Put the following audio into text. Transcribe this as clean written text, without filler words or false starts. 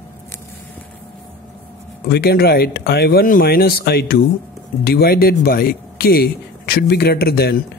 We can write I1 minus I2 divided by K should be greater than.